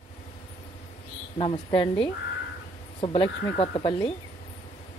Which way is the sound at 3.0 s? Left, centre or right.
Left.